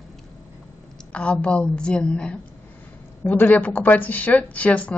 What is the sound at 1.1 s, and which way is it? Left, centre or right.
A man's voice, centre.